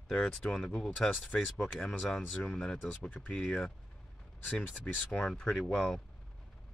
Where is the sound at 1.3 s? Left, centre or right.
Left.